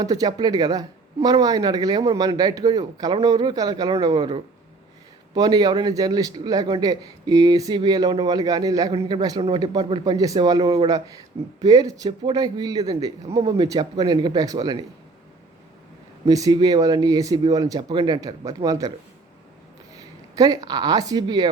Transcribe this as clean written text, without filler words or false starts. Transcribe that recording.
మనతో చెప్పలేడు కదా, మనం ఆయన అడగలేము, మనం డైరెక్ట్గా కలవనెవరు, కలవనెవరు. పోనీ ఎవరైనా జర్నలిస్టులు లేకుంటే ఈ సిబిఐలో ఉన్న వాళ్ళు కానీ, లేకుంటే ఇన్కమ్ ట్యాక్స్లో ఉన్న డిపార్ట్మెంట్ పనిచేసే వాళ్ళు కూడా పేరు చెప్పుకోవడానికి వీలు లేదండి. అమ్మమ్మ మీరు చెప్పకండి ఇన్కమ్ ట్యాక్స్ వాళ్ళని, మీ సిబిఐ వాళ్ళని, ఏసీబీ వాళ్ళని చెప్పకండి అంటారు, బతిమాలుతారు. కానీ ఆ సిబిఐ.